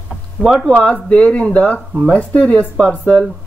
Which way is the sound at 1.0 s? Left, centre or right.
Centre.